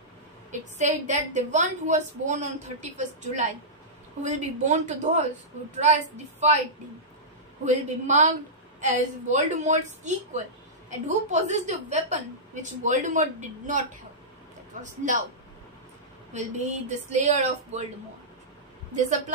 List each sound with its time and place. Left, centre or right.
0.5 s a woman's voice: right
7.6 s a woman's voice: right
16.3 s a woman's voice: right
18.9 s a woman's voice: right